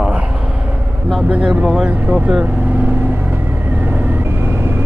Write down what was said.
Not being able to lane filter.